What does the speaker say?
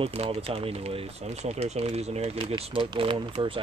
Smoking all the time anyway, so I'm just going to throw some of these in there and get a good smoke going first.